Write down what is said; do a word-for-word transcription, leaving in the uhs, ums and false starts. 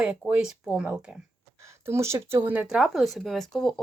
Якоїсь помилки. Тому, щоб цього не трапилось, обов'язково.